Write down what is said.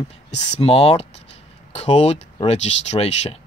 Smart Code Registration.